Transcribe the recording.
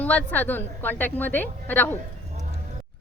संवाद साधून कॉन्टॅक्टमध्ये राहू.